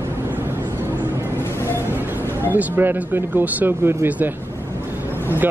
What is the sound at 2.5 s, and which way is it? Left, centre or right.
Speech, right.